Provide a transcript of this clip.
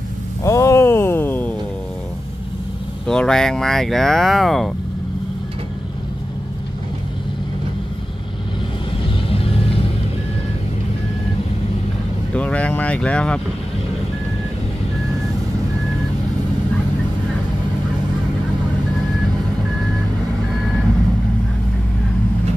โอ้ ตัวแรงมาอีกแล้ว ตัวแรงมาอีกแล้วครับ